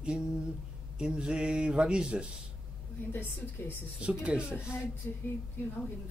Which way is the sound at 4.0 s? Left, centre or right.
Right.